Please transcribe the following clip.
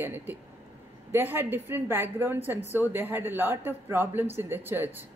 They had different backgrounds and so they had a lot of problems in the church.